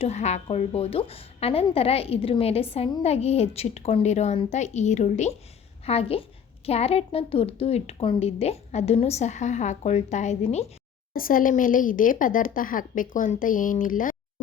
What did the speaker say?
ಹಾಕ್ಕೊಳ್ಬೋದು. ಅನಂತರ ಇದ್ರ ಮೇಲೆ ಸಣ್ಣದಾಗಿ ಹೆಚ್ಚಿಟ್ಕೊಂಡಿರೋ ಅಂಥ ಈರುಳ್ಳಿ ಹಾಗೆ ಕ್ಯಾರೆಟ್ನ ತುರಿದು ಇಟ್ಕೊಂಡಿದ್ದೆ, ಅದನ್ನು ಸಹ ಹಾಕ್ಕೊಳ್ತಾ ಇದ್ದೀನಿ. ಮಸಾಲೆ ಮೇಲೆ ಇದೇ ಪದಾರ್ಥ ಹಾಕಬೇಕು ಅಂತ ಏನಿಲ್ಲ.